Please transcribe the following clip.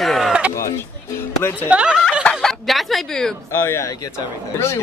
Watch. Lindsay. That's my boobs. Oh yeah, it gets everything. Really?